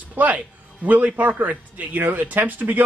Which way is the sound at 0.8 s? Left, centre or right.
Right.